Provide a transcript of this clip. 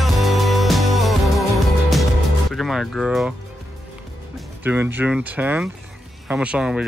Look at my girl doing June 10th. How much longer we